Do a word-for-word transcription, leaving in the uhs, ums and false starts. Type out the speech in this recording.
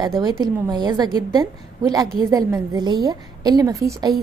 الأدوات المميزة جدا والأجهزة المنزلية اللي مفيش اي.